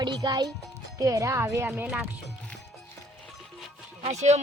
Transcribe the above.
પડી ગઈ તેરા હવે અમે નાખશું. આ સેવ.